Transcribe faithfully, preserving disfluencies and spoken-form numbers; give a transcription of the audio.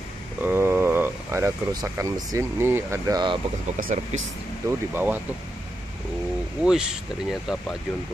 Uh, ada kerusakan mesin. Ini ada bekas-bekas servis tuh di bawah tuh. Uh, wush, ternyata Pak John tuh.